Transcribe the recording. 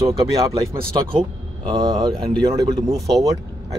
तो कभी आप लाइफ में स्टक हो and you are not able to move forward, I